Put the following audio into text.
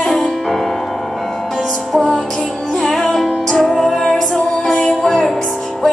'Cause walking outdoors only works when